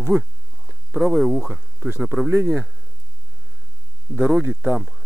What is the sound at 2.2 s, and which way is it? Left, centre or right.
Speech, right.